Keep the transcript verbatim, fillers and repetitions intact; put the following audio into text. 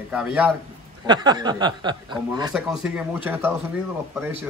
Caviar, porque como no se consigue mucho en Estados Unidos, los precios.